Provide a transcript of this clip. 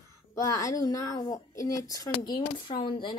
But I do not want, and it's from Game of Thrones, and